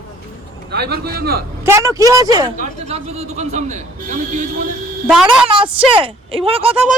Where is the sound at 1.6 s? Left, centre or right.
Centre.